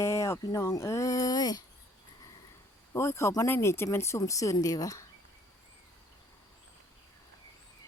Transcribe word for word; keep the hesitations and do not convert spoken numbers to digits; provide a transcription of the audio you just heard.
วพี่น้องเอ้ย โอ้ย เขามาในนี่จะมันซุ่มซื่นดีวะ